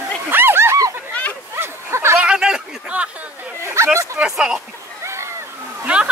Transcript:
Hawakan na lang yan. Na-stress ako.